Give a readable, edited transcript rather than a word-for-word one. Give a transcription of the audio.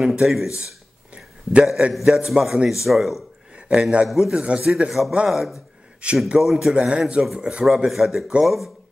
Tevis. That's Machane Yisrael. And Agudas Chasidei Chabad should go into the hands of Rabbi Chadekov.